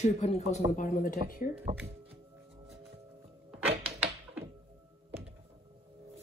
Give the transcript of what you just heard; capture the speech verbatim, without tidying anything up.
Two of Pentacles on the bottom of the deck here.